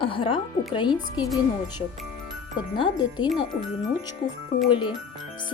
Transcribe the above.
Гра "Український віночок". Одна дитина у віночку в колі. Всі.